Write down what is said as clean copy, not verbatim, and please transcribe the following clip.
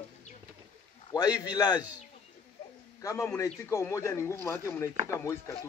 Kwa hii village, kama mnaitika umoja ni nguvu, maana mnaitika Moise Katumbi.